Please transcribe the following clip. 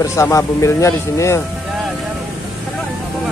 Bersama bumilnya di sini.